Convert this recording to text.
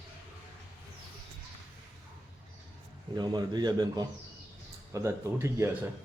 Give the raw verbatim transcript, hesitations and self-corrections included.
જો અમારા દ્વિજાબેન પણ કદાચ તો ઉઠી ગયા છે.